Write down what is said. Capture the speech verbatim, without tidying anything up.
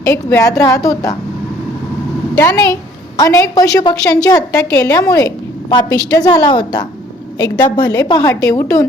एक व्याध राहत होता. त्याने अनेक पशुपक्ष्यांची हत्या केल्यामुळे पापिष्ट झाला होता. एकदा भले पहाटे उठून.